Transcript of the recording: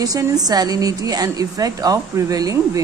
In salinity and effect of prevailing wind.